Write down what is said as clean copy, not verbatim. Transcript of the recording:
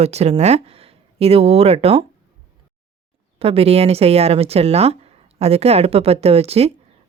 வச்சுருங்க. இது ஊறட்டும். இப்போ பிரியாணி செய்ய ஆரம்பிச்சிடலாம். அதுக்கு அடுப்பை பற்ற வச்சு.